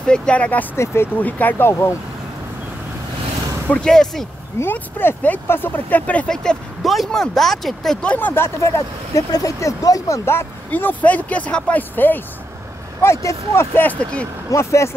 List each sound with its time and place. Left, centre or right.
0.0 s speech: centre
0.7 s speech: left
1.2 s speech: left
1.7 s speech: left
3.8 s speech: centre
4.7 s speech: left
6.3 s speech: centre
8.0 s speech: left
8.6 s speech: left
10.7 s speech: left
13.0 s speech: left
13.7 s speech: left
14.5 s speech: left